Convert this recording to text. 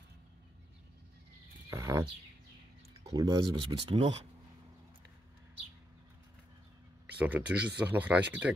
Aha. Kohlmeise, was willst du noch? Ist doch, der Tisch ist doch noch reich gedeckt.